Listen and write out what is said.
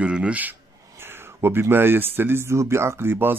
Görünüş. Ve bima yestelizzuhu bi akli, bazı.